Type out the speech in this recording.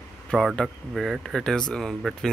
Product weight, it is between